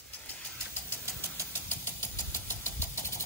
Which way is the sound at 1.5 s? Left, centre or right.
Centre.